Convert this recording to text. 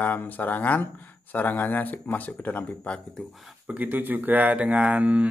Sarangan, sarangannya masuk ke dalam pipa gitu. Begitu juga dengan